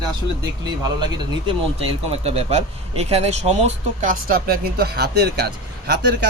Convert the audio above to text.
আসলে দেখলেই ভালো লাগে, এটা নিতে মন চায়, এরকম একটা ব্যাপার। এখানে সমস্ত কাজটা আপনার কিন্তু হাতের কাজ, হাতের কাজ।